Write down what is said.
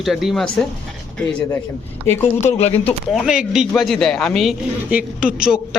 দুইটা ডিম আছে। এই যে দেখেন, এই কবুতরগুলো কিন্তু অনেক ডিগবাজি দেয়। আমি একটু চোখটা